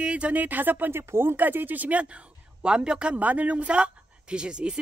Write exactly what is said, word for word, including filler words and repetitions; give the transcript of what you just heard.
전에 다섯 번째 보온까지 해주시면 완벽한 마늘 농사 되실 수 있습니다.